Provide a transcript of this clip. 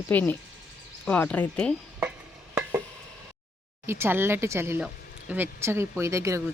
అయిపోయినాయి వాటర్ అయితే. ఈ చల్లటి చలిలో వెచ్చగా ఈ పొయ్యి దగ్గర.